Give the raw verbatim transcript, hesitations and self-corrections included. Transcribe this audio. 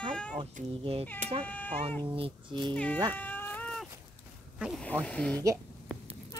はい、おひげちゃん、こんにちは。はい、おひげ。